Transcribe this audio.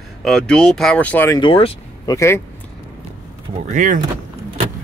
Dual power sliding doors. Okay, come over here.